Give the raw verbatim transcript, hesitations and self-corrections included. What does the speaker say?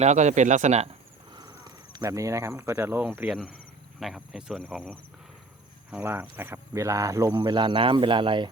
แล้วก็จะเป็นลักษณะ แบบนี้นะครับ ก็จะโล่งเปลี่ยน นะครับ ในส่วนของ ข้างล่างนะครับ เวลาลมเวลาน้ำเวลาอะไร